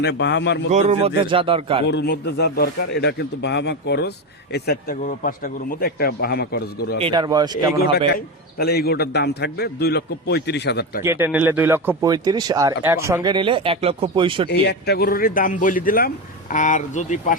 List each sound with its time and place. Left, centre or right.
0.0 s a man's voice: left
0.7 s speech: right
1.9 s a man's voice: left
7.0 s speech: centre
8.1 s a man's voice: left
11.0 s speech: centre
14.5 s a man's voice: left